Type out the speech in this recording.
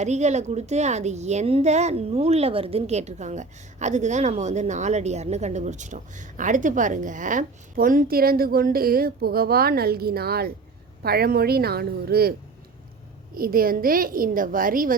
வரிகளை கொடுத்து அது எந்த நூலில் வருதுன்னு கேட்டிருக்காங்க. அதுக்கு தான் நம்ம வந்து நாலடியார்னு கண்டுபிடிச்சிட்டோம். அடுத்து பாருங்கள், பொன் திறந்து கொண்டு புகவா நல்கினாள், பழமொழி 400. இது வந்து இந்த வரி.